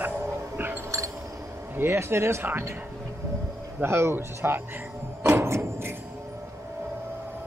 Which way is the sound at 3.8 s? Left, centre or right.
Right.